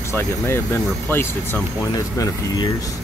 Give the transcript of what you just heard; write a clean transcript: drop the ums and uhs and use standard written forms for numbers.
Looks like it may have been replaced at some point. It's been a few years.